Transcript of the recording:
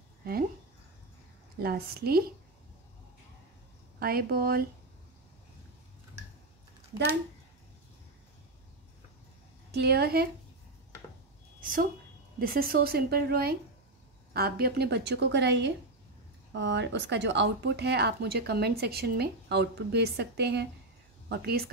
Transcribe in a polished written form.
And lastly eyeball. Done. Clear है? So this is so simple drawing. आप भी अपने बच्चों को कराइए और उसका जो आउटपुट है आप मुझे कमेंट सेक्शन में आउटपुट भेज सकते हैं। और प्लीज़।